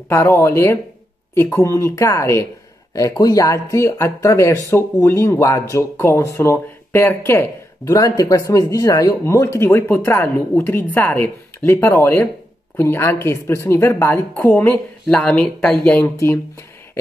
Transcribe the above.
Parole e comunicare con gli altri attraverso un linguaggio consono, perché durante questo mese di gennaio molti di voi potranno utilizzare le parole, quindi anche espressioni verbali, come lame taglienti.